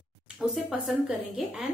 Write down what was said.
उसे पसंद करेंगे।